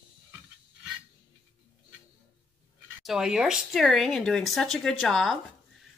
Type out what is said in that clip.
So while you're stirring and doing such a good job,